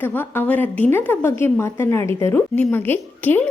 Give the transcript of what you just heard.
ಅಥವಾ ಅವರ ದಿನದ ಬಗ್ಗೆ ಮಾತನಾಡಿದರೂ ನಿಮಗೆ ಕೇಳುವ.